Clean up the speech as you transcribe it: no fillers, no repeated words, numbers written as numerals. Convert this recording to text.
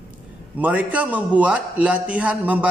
Mereka membuat latihan.